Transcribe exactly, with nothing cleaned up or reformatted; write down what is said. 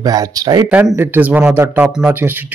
Batch, right? And it is one of the top-notch institutes.